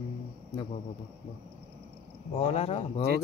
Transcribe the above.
ल, भयो, भयो, भयो, भयो। भयो होला र। भयो।